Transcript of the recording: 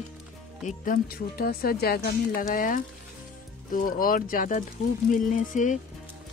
एकदम छोटा सा जगह में लगाया तो और ज़्यादा धूप मिलने से।